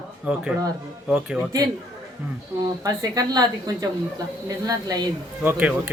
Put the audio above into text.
అప్పటి వరకు. Okay okay. Within 10 సెకండ్ల అది కొంచెం ఇట్లా మెదిలినట్లు అయ్యింది. ఓకే.